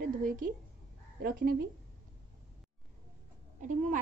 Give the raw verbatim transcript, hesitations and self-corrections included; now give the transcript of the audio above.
ଧୋଇକି ରଖିନେବି। ଏଠି ମୁଁ।